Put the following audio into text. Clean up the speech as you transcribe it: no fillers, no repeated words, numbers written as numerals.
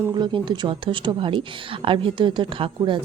গুলো কিন্তু যথেষ্ট ভারী, আর ভেতরে তো ঠাকুর আছে।